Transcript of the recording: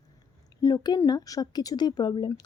লোকের না সব কিছুতেই প্রবলেম।